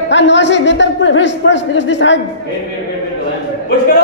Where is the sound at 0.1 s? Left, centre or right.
Left.